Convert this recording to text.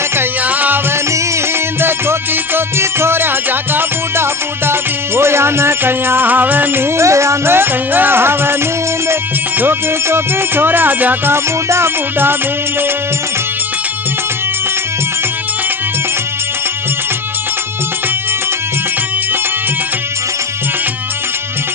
कैया आवे नींद, चौकी चौकी छोरा जाका बूढ़ा बूढ़ा भी। ओ याने कैया आवे नींद, याने कैया आवे नींद, चौकी चौकी छोरा जाका बूढ़ा बूढ़ा बींद।